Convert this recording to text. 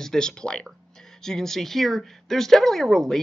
this player. So you can see here, there's definitely a